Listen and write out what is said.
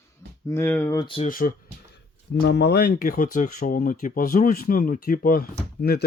Не оці, що на маленьких оцих, що воно типа зручно, ну типа не.